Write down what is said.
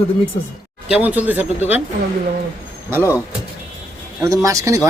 সাথে মিক্স আছে। কেমন চলতেছে আপনার দোকান? আলহামদুলিল্লাহ ভালো। ভালো। এখন তো মাসখানেক।